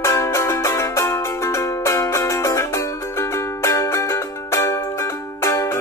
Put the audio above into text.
(no speech)